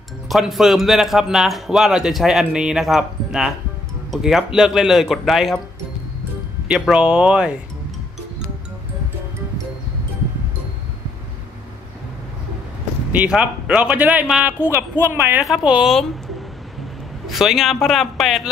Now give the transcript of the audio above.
Confirm ด้วยนะครับนะว่าเราจะใช้อันนี้นะครับนะโอเคครับเลือกได้เลยกดได้ครับ เรียบร้อย นี่ครับเราก็จะได้มาคู่กับพ่วงใหม่นะครับผม สวยงามพระราม8